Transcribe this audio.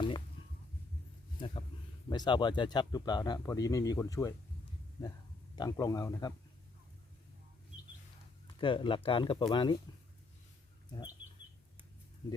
นี้ นะครับ ไม่ทราบว่าจะชัดหรือเปล่านะพอดีไม่มีคนช่วย นะตั้งกล้องเอานะครับ ก็หลักการก็ประมาณนี้ นะฮะ